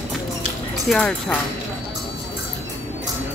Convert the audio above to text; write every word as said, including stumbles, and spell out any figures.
第二场。